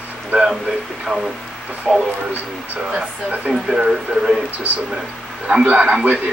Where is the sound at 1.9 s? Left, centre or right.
Centre.